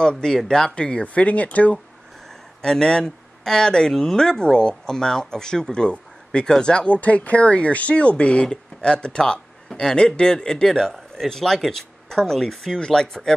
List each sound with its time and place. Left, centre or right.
0.0 s speech: centre; by 1.8 s left
2.6 s speech: centre